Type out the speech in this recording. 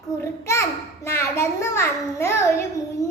കുറുക്കൻ നടന്നു വന്ന് ഒരു.